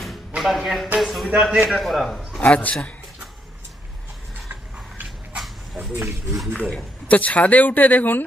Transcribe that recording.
ওটা গেস্টের সুবিধার্থে এটা করা হয়েছে। আচ্ছা, তো ছাদে উঠে দেখুন।